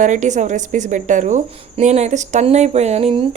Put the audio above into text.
Varieties of recipes పెట్టారు. నేనైతే stun అయిపోయాను. ఇంత.